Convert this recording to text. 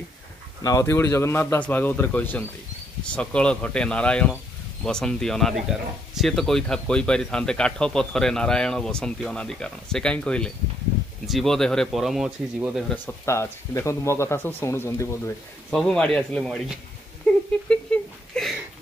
ନା ଅତିବଡ଼ି ଜଗନ୍ନାଥ ଦାସ ଭାଗବତରେ କହିଛନ୍ତି, ସକଳ ଘଟେ ନାରାୟଣ ବସନ୍ତି ଅନାଦି କାରଣ। ସିଏ ତ କହିପାରିଥାନ୍ତେ କାଠ ପଥରେ ନାରାୟଣ ବସନ୍ତି ଅନାଦି କାରଣ। ସେ କାହିଁ କହିଲେ? ଜୀବ ଦେହରେ ପରମ ଅଛି, ଜୀବ ଦେହରେ ସତ୍ତା ଅଛି। ଦେଖନ୍ତୁ, ମୋ କଥା ସବୁ ଶୁଣୁଛନ୍ତି ବୋଧହୁଏ, ସବୁ ମାଡ଼ି ଆସିଲେ ମାଡ଼ିକି।